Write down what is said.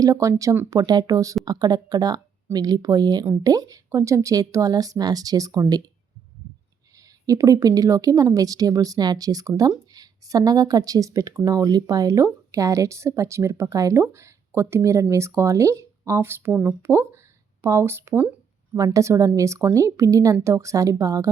ఇందులో కొంచెం పొటాటోస్ అక్కడక్కడ మిగిలిపోయే ఉంటే కొంచెం చేత్తో అలా స్మాష్ చేసుకోండి. ఇప్పుడు ఈ పిండిలోకి మనం వెజిటేబుల్స్ని యాడ్ చేసుకుందాం. సన్నగా కట్ చేసి పెట్టుకున్న ఉల్లిపాయలు, క్యారెట్స్, పచ్చిమిరపకాయలు, కొత్తిమీరను వేసుకోవాలి. హాఫ్ స్పూన్ ఉప్పు, పావు స్పూన్ వంట సోడాను వేసుకొని పిండినంతా ఒకసారి బాగా.